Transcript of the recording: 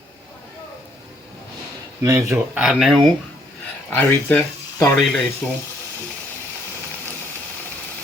ને જો આને હું આવી રીતે તળી લઈશું.